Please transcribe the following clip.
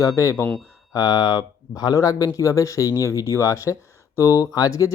কীভাবে এবং ভালো রাখবেন কীভাবে সেই নিয়ে ভিডিও আসে। তো আজকে।